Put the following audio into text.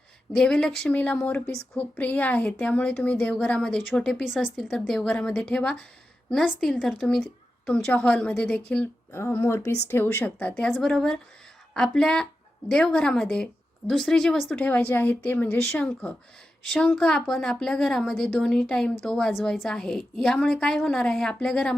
देवी लक्ष्मीला मोरपीस खूप प्रिय आहे, त्यामुळे तुम्ही देवघरामध्ये छोटे पीस असतील तर देवघरामध्ये ठेवा, नसतील तर तुम्ही तुमच्या हॉलमध्ये देखील मोरपीस ठेवू शकता. त्याचबरोबर आपल्या देवघरामध्ये दुसरी जी वस्तू ठेवायची आहे ते म्हणजे शंख. शंख आपण आपल्या घरामध्ये दोन्ही टाईम तो वाजवायचा आहे. यामुळे काय होणार आहे, आपल्या घरामध्ये